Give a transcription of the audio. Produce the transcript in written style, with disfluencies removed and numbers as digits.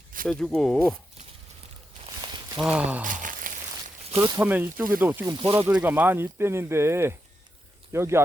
해주고. 아, 그렇다면 이쪽에도 지금 보라돌이가 많이 있대는데 여기.